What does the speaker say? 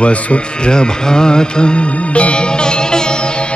सुप्रभातम्।